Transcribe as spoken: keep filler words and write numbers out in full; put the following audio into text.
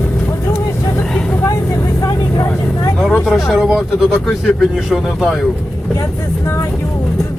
По-друге, що тут відбувається, ви самі краще знаєте. Народ ніж я. Розчарувався до такої степені, що не знаю. Я це знаю.